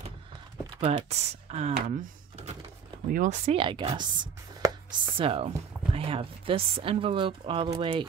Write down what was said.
But we will see, I guess. So I have this envelope all the way.